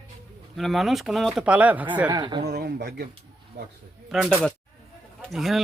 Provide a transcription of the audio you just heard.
মানে মানুষ কোনো মতে পালায় ভাগছে আর কি। কোনো রকম ভাগ্যে বাঁচছে। প্রাণটা বাঁচছে এখানে।